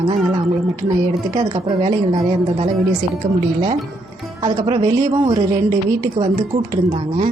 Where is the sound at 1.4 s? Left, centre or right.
Centre.